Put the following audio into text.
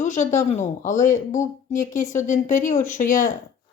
Дуже давно, але був якийсь один період, що я.